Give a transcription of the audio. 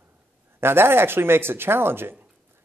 Now that actually makes it challenging.